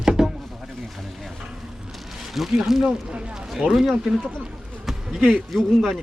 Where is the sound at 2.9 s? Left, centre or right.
Right.